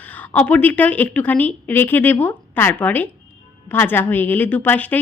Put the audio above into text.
অপর দিকটাও একটুখানি রেখে দেব, তারপরে ভাজা হয়ে গেলে দুপাশটাই।